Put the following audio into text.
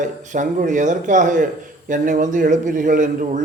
சங்கு எதற்காக என்னை வந்து எழுப்பீர்கள் என்று.